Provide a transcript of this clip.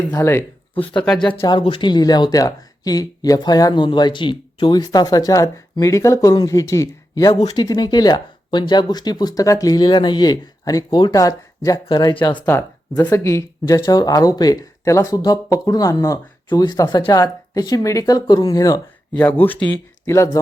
झालंय. पुस्तकात ज्या चार गोष्टी लिहिल्या होत्या की FIR नोंदवायची, 24 तासाच्या आत मेडिकल करून घ्यायची, या गोष्टी तिने केल्या. पण ज्या गोष्टी पुस्तकात लिहिलेल्या नाहीये आणि कोर्टात ज्या करायच्या असतात, जसं की ज्याच्यावर आरोप आहे त्याला सुद्धा पकडून आणणं, 24 तासाच्या आत त्याची मेडिकल करून घेणं, या गोष्टी तिला.